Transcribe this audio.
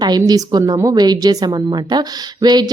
Time తీసుకున్నాము, wait చేసామన్నమాట. Wait.